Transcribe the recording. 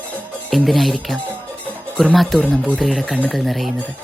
എന്തിനായിരിക്കാം കുറുമാത്തൂർ നമ്പൂതിരിയുടെ കണ്ണുകൾ നിറയുന്നത്?